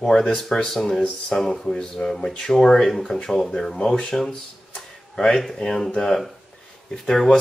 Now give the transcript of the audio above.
Or this person is someone who is mature, in control of their emotions, right? And if there was